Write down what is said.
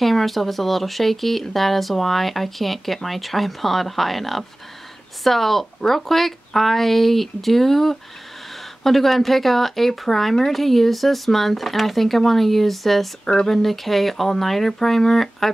Camera, so if it's a little shaky, that is why I can't get my tripod high enough. So real quick, I do want to go ahead and pick out a primer to use this month, and I think I want to use this Urban Decay All Nighter Primer. I